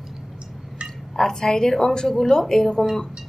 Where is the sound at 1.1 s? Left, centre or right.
Centre.